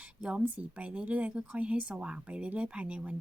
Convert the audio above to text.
ย้อมสีไปเรื่อยๆค่อยๆให้สว่างไปเรื่อยๆภายในวัน